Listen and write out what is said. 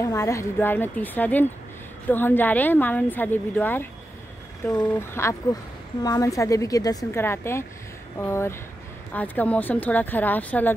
हमारा हरिद्वार में तीसरा दिन, तो हम जा रहे हैं माँ मनसा देवी द्वार। तो आपको माँ मनसा देवी के दर्शन कराते हैं। और आज का मौसम थोड़ा ख़राब सा लग।